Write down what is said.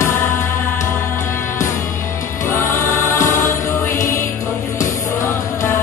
Quando incondicional.